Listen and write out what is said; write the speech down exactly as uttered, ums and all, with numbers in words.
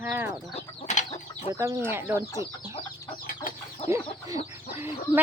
ห้าว เดี๋ยวก็เมียโดนจิก